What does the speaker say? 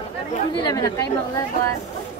Kelinglar, mana qaymoqlar bor.